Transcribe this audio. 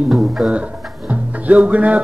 نوفا زوقنا.